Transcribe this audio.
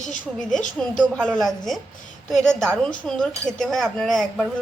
সুবিধে, শুনতেও ভালো লাগছে। তো এটা দারুণ সুন্দর খেতে হয়, আপনারা একবার হলেও।